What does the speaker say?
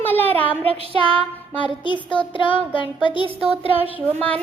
मला रामरक्षा, मारुती स्तोत्र, गणपती स्तोत्र, शिवमान.